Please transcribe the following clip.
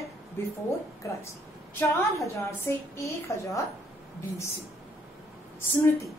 Before Christ, 4000 से 1000 BC। स्मृति।